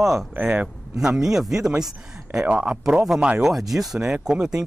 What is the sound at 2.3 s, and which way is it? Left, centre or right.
Speech, centre.